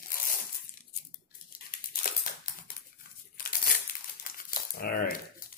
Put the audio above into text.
All right.